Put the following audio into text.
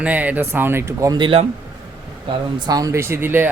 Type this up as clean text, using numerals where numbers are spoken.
এটা সাউন্ড একটু কম দিলাম, কারণ সাউন্ড বেশি দিলে।